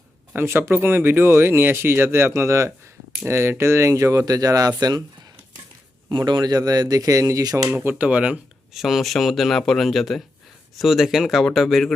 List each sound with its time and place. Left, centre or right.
0.3 s speech: right
4.8 s speech: right
6.1 s a man's voice: right
7.4 s a man's voice: right
7.7 s speech: right
8.7 s speech: centre